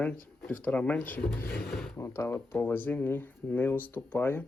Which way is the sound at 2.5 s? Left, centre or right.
Left.